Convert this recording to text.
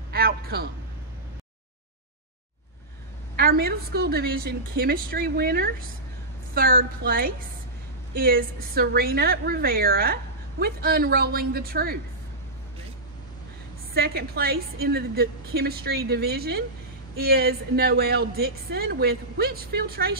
Outcome. Our middle school division chemistry winners, third place is Serena Rivera with Unrolling the Truth. Second place in the chemistry division is Noelle Dixon with Which Filtration